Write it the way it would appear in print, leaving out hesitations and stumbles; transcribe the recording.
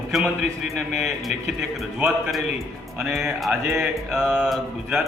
મુખ્યમંત્રીશ્રીને મેં લેખિત એક રજૂઆત કરેલી અને આજે ગુજરાત.